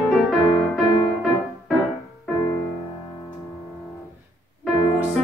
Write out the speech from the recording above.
(no speech)